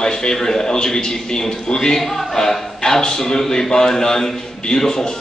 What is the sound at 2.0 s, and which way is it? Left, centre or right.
Speech, centre.